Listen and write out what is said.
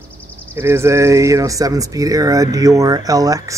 It is a, you know, 7-speed era Deore LX.